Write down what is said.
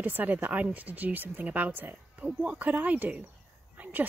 I decided that I needed to do something about it. But what could I do? I'm just